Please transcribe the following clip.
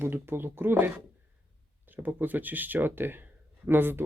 Будуть полукруги. Треба позачищати.